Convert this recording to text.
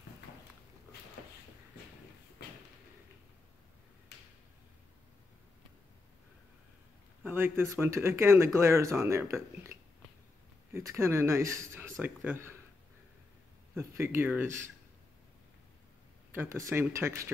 I like this one too. Again, the glare is on there, but it's kind of nice. It's like the figure is got the same texture.